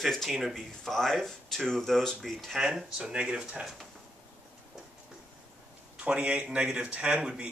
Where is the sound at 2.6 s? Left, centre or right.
Centre.